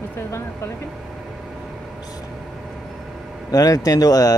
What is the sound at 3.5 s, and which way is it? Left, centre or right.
Speech, left.